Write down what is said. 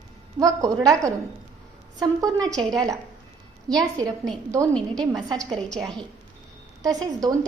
व कोरडा करून संपूर्ण चेहऱ्याला या सिरपने 2 मिनिटे मसाज करायचे आहे. तसेच 2